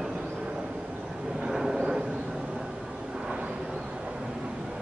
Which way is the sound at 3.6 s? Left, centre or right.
Centre.